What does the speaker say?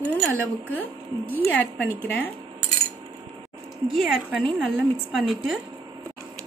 Spoon அளவுக்கு key add பண்ணிக்கிறேன். Key add பண்ணி நல்லா மிக்ஸ் பண்ணிவிட்டு.